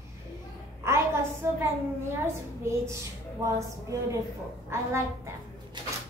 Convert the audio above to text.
I got souvenirs which was beautiful. I liked them.